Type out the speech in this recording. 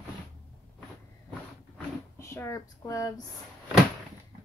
Sharps, gloves.